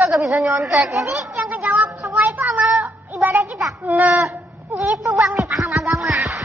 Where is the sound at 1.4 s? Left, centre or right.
Right.